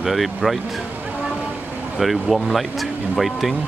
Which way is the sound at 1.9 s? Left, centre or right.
Centre.